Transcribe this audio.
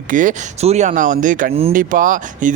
இருக்குது. சூர்யா அண்ணா வந்து கண்டிப்பாக.